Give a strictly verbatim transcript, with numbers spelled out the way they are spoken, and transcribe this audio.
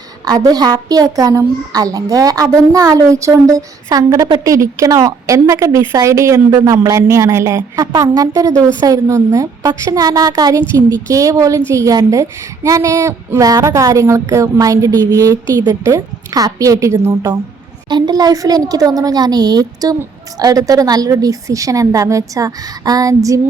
അത് ഹാപ്പി ആക്കാനും അല്ലെങ്കിൽ അതെന്നെ ആലോചിച്ചുകൊണ്ട് സങ്കടപ്പെട്ടിരിക്കണോ എന്നൊക്കെ ഡിസൈഡ് ചെയ്യുന്നത് നമ്മൾ തന്നെയാണ് അല്ലേ? അപ്പം അങ്ങനത്തെ ഒരു ദിവസമായിരുന്നു ഇന്ന്. പക്ഷെ ഞാൻ ആ കാര്യം ചിന്തിക്കേ പോലും ചെയ്യാണ്ട് ഞാൻ വേറെ കാര്യങ്ങൾക്ക് മൈൻഡ് ഡിവിയേറ്റ് ചെയ്തിട്ട് ഹാപ്പി ആയിട്ടിരുന്നു കേട്ടോ. എന്റെ ലൈഫിൽ എനിക്ക് തോന്നുന്നു ഞാൻ ഏറ്റവും എടുത്തൊരു നല്ലൊരു ഡിസിഷൻ എന്താണെന്ന് വെച്ചാൽ ജിം.